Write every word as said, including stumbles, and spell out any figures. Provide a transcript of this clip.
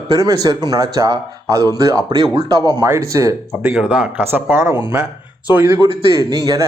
பெருமை சேர்க்கும் நினச்சா அது வந்து அப்படியே உல்டாவாக மாயிடுச்சு அப்படிங்கிறது தான் கசப்பான உண்மை. ஸோ இது குறித்து நீங்கள் என்ன?